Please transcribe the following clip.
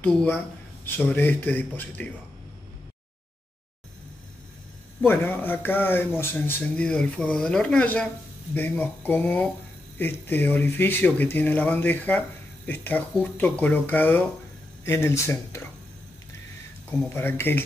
Actúa sobre este dispositivo. Bueno, acá hemos encendido el fuego de la hornalla. Vemos cómo este orificio que tiene la bandeja está justo colocado en el centro, como para que el